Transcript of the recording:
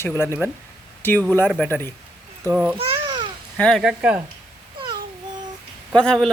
সেগুলো নেবেন, tubular battery. তো হ্যাঁ কাকা, কথা বলো।